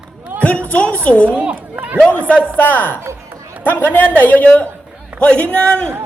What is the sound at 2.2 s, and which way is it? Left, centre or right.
A woman's voice, left.